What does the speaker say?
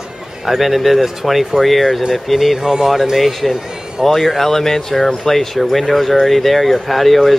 I've been in business 24 years, and if you need home automation, all your elements are in place. Your windows are already there, your patio is